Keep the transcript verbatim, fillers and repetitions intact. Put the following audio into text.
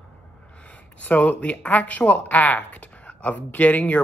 So the actual act of getting your